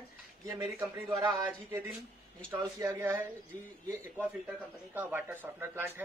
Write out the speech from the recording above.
ये मेरी कंपनी द्वारा आज ही के दिन इंस्टॉल किया गया है जी। ये aqua filter company का water softener plant है।